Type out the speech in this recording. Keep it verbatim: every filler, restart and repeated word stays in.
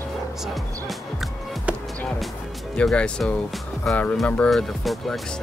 So, got him. Yo guys, so uh, remember the fourplex?